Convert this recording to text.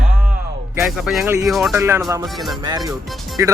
Guys, അപ്പൊ ഞങ്ങൾ ഈ ഹോട്ടലിലാണ് താമസിക്കുന്നത്, മാരിയോട്ട്. ഈ.